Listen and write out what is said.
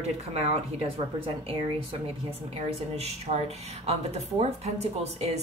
Did come out. He does represent Aries, so maybe he has some Aries in his chart. But the Four of Pentacles is